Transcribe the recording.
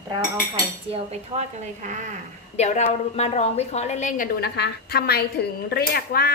เราเอาไข่เจียวไปทอดกันเลยค่ะ เดี๋ยวเรามาลองวิเคราะห์เล่นๆกันดูนะคะทำไมถึงเรียกว่า